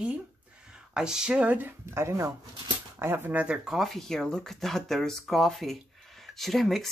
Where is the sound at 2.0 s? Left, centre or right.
Right.